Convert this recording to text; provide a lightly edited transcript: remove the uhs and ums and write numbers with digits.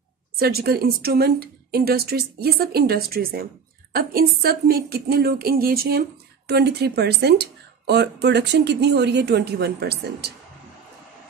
Surgical instrument industries, ये सब industries हैं। अब इन सब में कितने लोग एंगेज हैं? 23%, और प्रोडक्शन कितनी हो रही है? 21%।